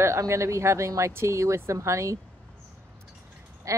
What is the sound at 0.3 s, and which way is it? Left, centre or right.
Speech, right.